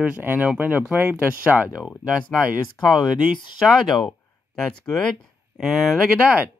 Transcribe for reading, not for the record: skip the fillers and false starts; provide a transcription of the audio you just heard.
And I'm going to play the shadow. That's nice. It's called Release Shadow. That's good. And look at that.